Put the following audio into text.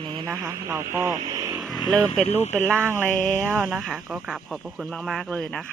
นี้นะคะ เราก็ เริ่มเป็นรูปเป็นร่างแล้วนะคะ ก็กราบขอบพระคุณมากๆเลยนะคะ